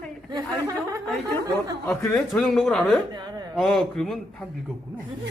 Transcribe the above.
알죠? 알죠? 아, 그래? 전영록을 알아요? 네, 알아요. 아, 그러면 다 늙었구나.